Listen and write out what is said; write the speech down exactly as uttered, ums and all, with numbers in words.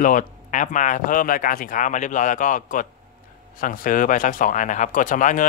หลดแอปมาเพิ่มรายการสินค้ามาเรียบร้อยแล้วก็กด สั่งซื้อไปสัก สอง อันนะครับ กดชำระเงิน